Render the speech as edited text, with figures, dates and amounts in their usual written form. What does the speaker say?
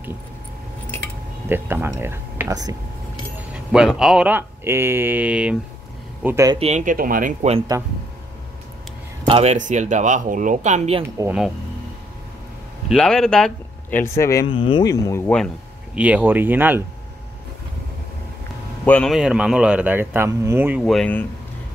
Aquí, de esta manera, así. Bueno, ahora ustedes tienen que tomar en cuenta a ver si el de abajo lo cambian o no. La verdad, él se ve muy muy bueno y es original. Bueno, mis hermanos, la verdad que está muy buen.